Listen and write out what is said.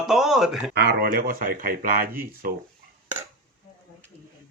โทษอร่อยแล้วก็ใส่ไข่ปลายี่สก